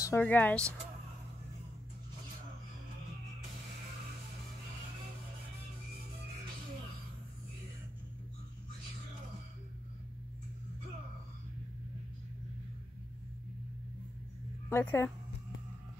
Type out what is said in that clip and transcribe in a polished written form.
Or guys. Okay.